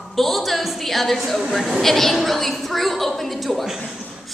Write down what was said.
Bulldozed the others over and angrily threw open the door.